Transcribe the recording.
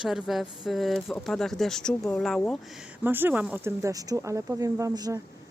Przerwę w opadach deszczu, bo lało. Marzyłam o tym deszczu, ale powiem Wam, że